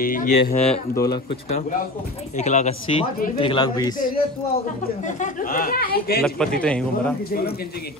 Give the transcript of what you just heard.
ये है 2 लाख कुछ का, 1,80,000, 1,20,000। लखपति तो यहीं घूम रहा।